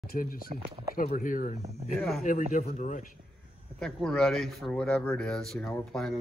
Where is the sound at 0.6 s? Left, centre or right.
Right.